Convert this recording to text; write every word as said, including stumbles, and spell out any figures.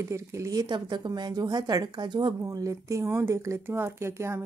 देर के लिए। तब तक मैं जो है तड़का जो है भून लेती हूँ, देख लेती हूँ और क्या क्या हमें।